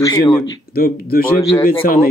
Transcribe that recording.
До ziemi obiecany.